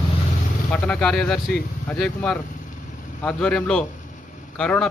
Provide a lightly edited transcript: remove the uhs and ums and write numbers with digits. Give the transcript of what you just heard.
పట్టణ కార్యదర్శి అజయ్ కుమార్ ఆధ్వర్యంలో కరోనా.